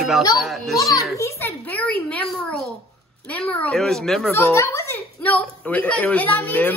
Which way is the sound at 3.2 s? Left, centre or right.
Centre.